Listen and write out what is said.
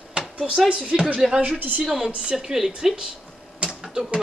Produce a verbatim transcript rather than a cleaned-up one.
Pour ça, il suffit que je les rajoute ici dans mon petit circuit électrique. Donc on